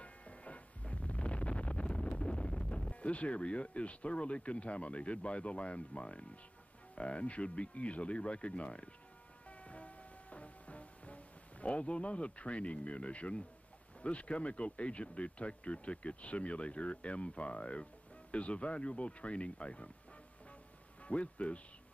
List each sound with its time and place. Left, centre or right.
0.0 s a sound: left
2.9 s speech: left
9.5 s music: left
11.6 s speech: left
21.0 s speech: left